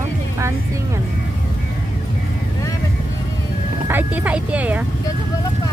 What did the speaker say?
Pancingan. Saiki saiki ya.